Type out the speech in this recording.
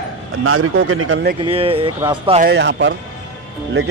नागरिकों के निकलने के लिए एक रास्ता है यहाँ पर, लेकिन।